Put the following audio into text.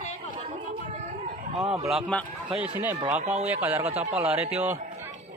अँ भ्लगमा खै एकछिन है, भ्लगमा ऊ 1000को चप्पल अरे त्यो।